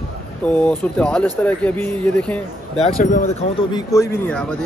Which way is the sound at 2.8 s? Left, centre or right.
Left.